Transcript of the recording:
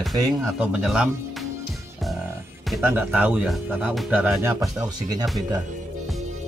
Diving atau menyelam, kita nggak tahu ya, karena udaranya pasti oksigennya beda.